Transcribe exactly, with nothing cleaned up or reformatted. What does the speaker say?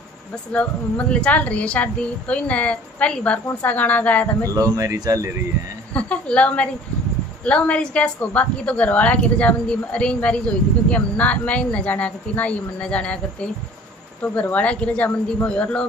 बस लव मतलब चल रही है शादी। तो इन्हें पहली बार कौन सा गाना गाया था? लव मैरिज चल रही है। Love marriage, love marriage कैस को, बाकी तो घर वाला की रजामंदी अरेंज मैरिज हुई थी, क्योंकि हम ना मैं इन्हें जाना करती ना ये मन जाना करते, तो घर वाला की रजामंदी में हुई और लव।